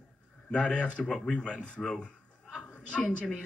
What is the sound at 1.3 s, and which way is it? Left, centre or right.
Speech, left.